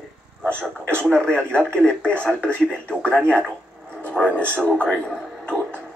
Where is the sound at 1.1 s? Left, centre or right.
Centre.